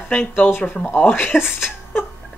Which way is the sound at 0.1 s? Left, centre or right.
Left.